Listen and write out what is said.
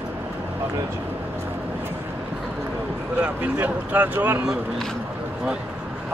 Haberci. Bildiğin kurtarıcı var mı? Var.